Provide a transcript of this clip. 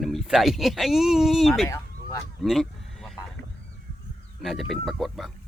มีไส้ ปลาอะไรอ่ะลุงว่า นี่ ลุงว่าปลาอะไร น่าจะเป็นปรากฏเปล่า